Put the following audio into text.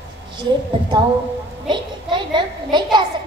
ये बताओ, नहीं कह सकते।